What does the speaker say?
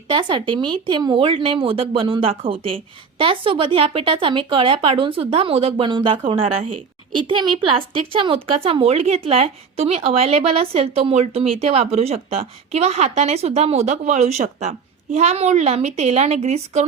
त्यासाठी मी इथे मोल्डने मोदक बनवून दाखवते. त्याचसोबत ह्या पिठाचा मी कळ्या पाडून सुद्धा मोदक बनवून दाखवणार आहे. इथे मी प्लास्टिकच्या मोदकाचा मोल्ड घेतलाय. तुम्ही अवेलेबल असेल तो मोल्ड तुम्ही इथे वापरू शकता किंवा हाताने सुद्धा मोदक वळू शकता. ह्या मोल्डला मी तेलाने ग्रीस करून.